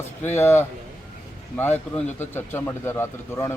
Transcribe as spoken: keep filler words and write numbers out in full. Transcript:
ರಾಷ್ಟ್ರೀಯ ನಾಯಕರ ಜೊತೆ ಚರ್ಚೆ ಮಾಡಿದ್ದಾರೆ ರಾತ್ರಿ ದೂರವಾಣಿ.